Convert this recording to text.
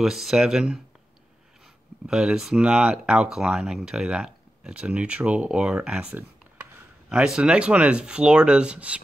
A 7, but it's not alkaline, I can tell you that. It's a neutral or acid. All right, so the next one is Florida's.